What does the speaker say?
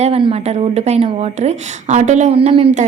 అనమాట రోడ్డు పైన వాటర్. ఆటోలో ఉన్న మేము.